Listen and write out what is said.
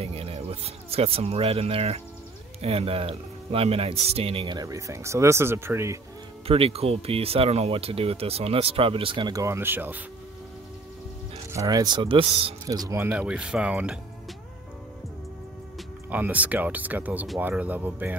In it with, it's got some red in there and limonite staining and everything. So this is a pretty cool piece. I don't know what to do with this one. This is probably just gonna go on the shelf. All right, so this is one that we found on the Scout. It's got those water level